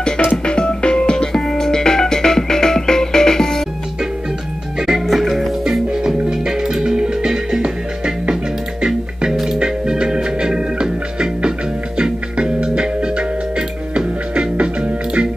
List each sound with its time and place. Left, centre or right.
0.5 s music: left
4.7 s music: centre
5.0 s music: centre
5.7 s music: centre